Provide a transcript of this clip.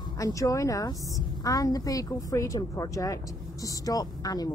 And join us and the Beagle Freedom Project to stop animal.